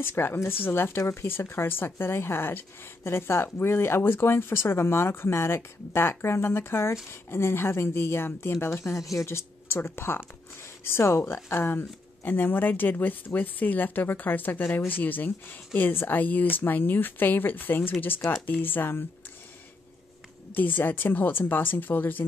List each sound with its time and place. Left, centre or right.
0.0 s speech: left
20.5 s speech: left